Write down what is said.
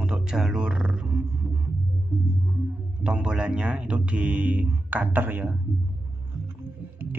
Untuk jalur tombolannya itu di cutter ya.